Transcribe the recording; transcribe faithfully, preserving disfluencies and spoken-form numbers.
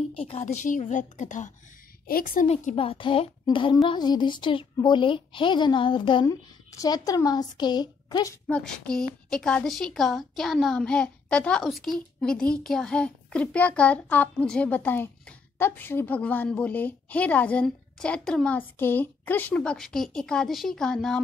एकादशी व्रत कथा। एक समय की बात है, धर्मराज युधिष्ठिर बोले, हे जनार्दन, चैत्र मास के कृष्ण पक्ष की एकादशी का क्या नाम है तथा उसकी विधि क्या है, कृपया कर आप मुझे बताएं। तब श्री भगवान बोले, हे राजन, चैत्र मास के कृष्ण पक्ष की एकादशी का नाम।